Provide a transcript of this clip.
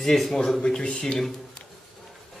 Здесь, может быть, усилим.